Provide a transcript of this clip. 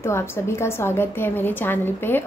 तो आप सभी का स्वागत है मेरे चैनल पे।